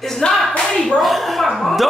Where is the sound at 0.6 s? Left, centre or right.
Centre.